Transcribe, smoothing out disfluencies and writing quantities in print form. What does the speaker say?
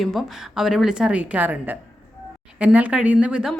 അവരെ വിളിച്ചറിയിക്കാറുണ്ട്. എന്നാൽ കഴിയുന്ന വിധം.